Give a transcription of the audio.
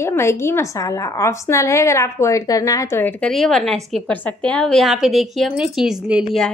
ये मैगी मसाला ऑप्शनल है, अगर आपको ऐड करना है तो ऐड करिए, वरना स्किप कर सकते हैं। अब यहाँ पे देखिए हमने चीज़ ले लिया है।